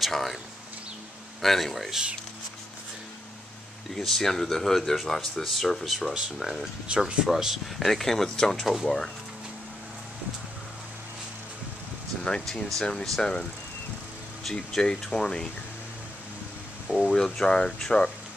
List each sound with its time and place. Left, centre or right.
0.0 s speech: centre
1.4 s speech: centre
3.9 s speech: centre
6.4 s speech: centre
6.9 s speech: right
7.2 s speech: centre
7.8 s speech: centre
12.2 s speech: centre
14.5 s speech: centre
16.9 s speech: centre